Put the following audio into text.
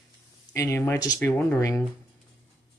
And you might just be wondering,